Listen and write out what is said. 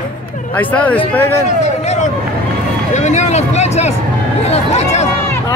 Ahí está, despegan. Ya vinieron las flechas. Miren las flechas.